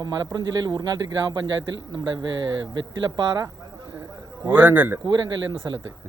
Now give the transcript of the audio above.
മലപ്പുറം ജില്ലയിൽ ഊർങ്ങാട്ടിരി ഗ്രാമപഞ്ചായത്തിൽ നമ്മുടെ വെറ്റിലപ്പാറ കൂരങ്കല്ല് എന്ന സ്ഥലത്ത്.